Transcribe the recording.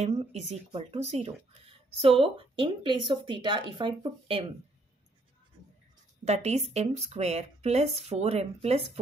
M is equal to 0. So in place of theta, if I put m, that is m square plus 4m plus